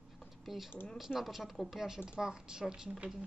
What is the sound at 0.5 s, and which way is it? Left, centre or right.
A woman's voice, centre.